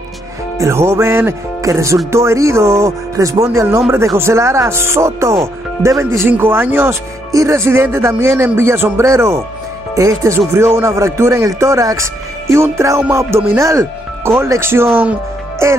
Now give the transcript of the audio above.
El joven que resultó herido responde al nombre de José Lara Soto, de 25 años y residente también en Villa Sombrero. Este sufrió una fractura en el tórax y un trauma abdominal con lesión.